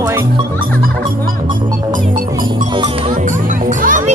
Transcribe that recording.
Boy.